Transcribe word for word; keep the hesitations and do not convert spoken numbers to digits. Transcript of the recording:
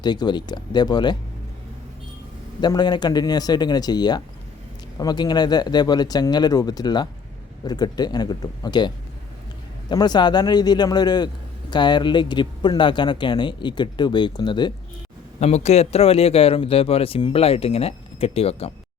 ത്തേക്ക് വലിക്കുക. ഇതേപോലെ ഇത് നമ്മളിങ്ങനെ കണ്ടിന്യൂസ് ആയിട്ട് ഇങ്ങനെ ചെയ്യുക. നമുക്കിങ്ങനെ ഇത് ഇതേപോലെ ചെങ്ങല രൂപത്തിലുള്ള ഒരു കെട്ട് ഇങ്ങനെ കിട്ടും. ഓക്കെ, നമ്മൾ സാധാരണ രീതിയിൽ നമ്മളൊരു കയറിൽ ഗ്രിപ്പ് ഉണ്ടാക്കാനൊക്കെയാണ് ഈ കെട്ട് ഉപയോഗിക്കുന്നത്. നമുക്ക് എത്ര വലിയ കയറും ഇതേപോലെ സിമ്പിളായിട്ട് ഇങ്ങനെ കെട്ടി വെക്കാം.